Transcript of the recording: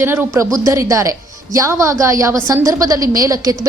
ಜನರು ಪ್ರಬುದ್ಧರಿದ್ದಾರೆ. ಯಾವಾಗ ಯಾವ ಸಂದರ್ಭದಲ್ಲಿ ಮೇಲಕ್ಕೆತ್ತಬೇಕು.